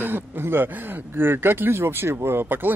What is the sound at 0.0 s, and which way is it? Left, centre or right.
Speech, right.